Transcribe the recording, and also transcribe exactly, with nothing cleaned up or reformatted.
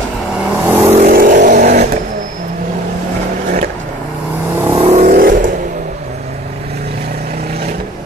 (no speech)